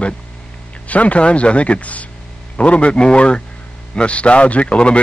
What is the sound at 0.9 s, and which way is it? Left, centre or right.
A man's voice, left.